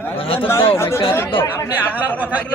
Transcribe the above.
আপনি আপনার কথাগুলো।